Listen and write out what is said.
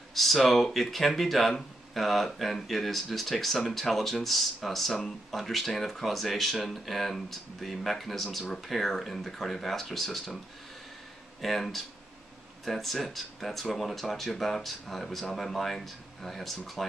So it can be done, and it just takes some intelligence, some understanding of causation and the mechanisms of repair in the cardiovascular system. And that's it. That's what I want to talk to you about. It was on my mind. I have some clients.